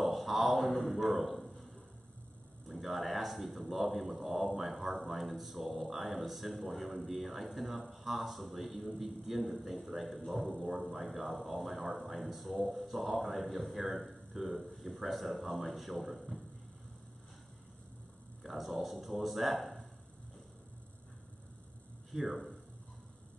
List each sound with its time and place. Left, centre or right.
0.0 s a sound: centre
2.7 s speech: centre
18.4 s speech: centre
22.1 s speech: centre